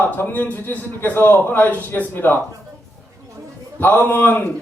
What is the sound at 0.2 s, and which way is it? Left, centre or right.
A man's voice, left.